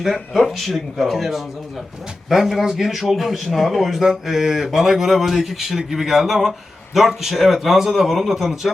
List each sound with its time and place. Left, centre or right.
0.0 s a man's voice: centre